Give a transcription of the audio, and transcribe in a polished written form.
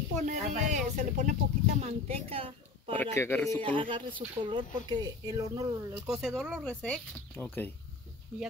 Se le pone poquita manteca para que agarre su color. Agarre su color, porque el horno, el cocedor lo reseca. Ok. Y ya.